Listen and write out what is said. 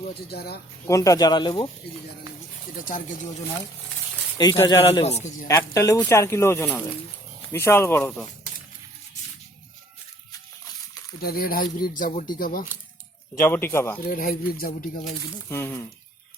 আছে যারা। কোনটা জারা লেবু? এই যে যারা লেবু, এটা 4 কেজি ওজন হয়। এইটা জারা লেবু? 5 কেজি, হ্যাঁ। একটা লেবু 4 কিলো ওজন হবে, বিশাল বড় তো। এটা রেড হাইব্রিড জাবটিকাবা। জাবটিকাবা। রেড হাইব্রিড জাবটিকাবা এগুলো। হুম হুম।